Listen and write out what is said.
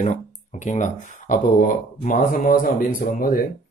ஓகேங்களா? அப்போது மாதம் மாதம் அப்படின்னு சொல்லும்போது